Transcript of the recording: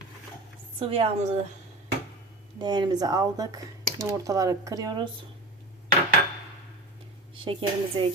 Sıvı yağımızı leğenimize aldık. Yumurtaları kırıyoruz. Şekerimizi.